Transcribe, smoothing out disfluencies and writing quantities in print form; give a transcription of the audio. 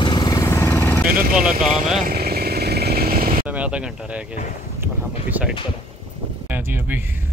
मेहनत वाला काम है। मैं आधा घंटा रह गया जी और हम अभी साइड पर हैं जी अभी।